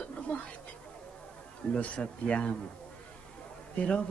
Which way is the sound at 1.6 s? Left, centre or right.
Left.